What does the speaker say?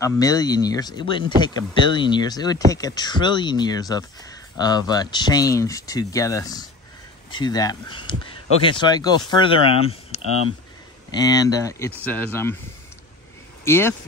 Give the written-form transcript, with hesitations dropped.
a million years. It wouldn't take a billion years. It would take a trillion years of change to get us to that. Okay, so I go further on, and it says, if